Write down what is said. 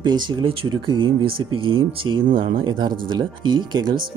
പേശികളെ ചുരുക്കുകയും വികസിപ്പിക്കുകയും ചെയ്യുന്നതാണ് യഥാർത്ഥത്തിൽ ഈ കെഗൽസ്.